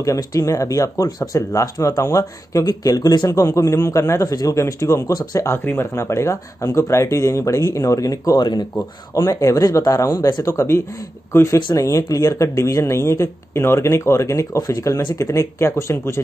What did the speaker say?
Chemistry मैं अभी आपको सबसे लास्ट में बताऊंगा, क्योंकि कैलकुलेशन को हमको मिनिमम करना है तो फिजिकल केमिस्ट्री को हमको सबसे आखिरी में रखना पड़ेगा, हमको प्रायोरिटी देनी पड़ेगी इनऑर्गेनिक को, ऑर्गेनिक को। और मैं एवरेज बता रहा हूँ, वैसे तो कभी कोई फिक्स नहीं है, clear cut division नहीं है कि इनऑर्गेनिक, ऑर्गेनिक और फिजिकल में से कितने क्या क्वेश्चन पूछे।